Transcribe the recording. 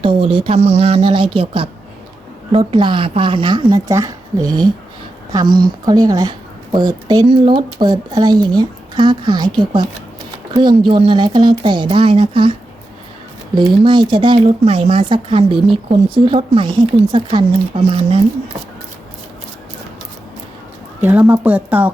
โตหรือทำงานอะไรเกี่ยวกับ รถลาพาหนะนะจ๊ะ หรือ ทำเขาเรียกอะไร เปิดเต็นท์รถเปิดอะไรอย่างเงี้ย ค้าขายเกี่ยวกับ เครื่องยนต์อะไรก็แล้วแต่ได้นะคะ หรือไม่จะได้รถใหม่มาสักคัน หรือมีคนซื้อรถใหม่ให้คุณสักคันหนึ่งประมาณนั้น เดี๋ยวเรามาเปิดต่อ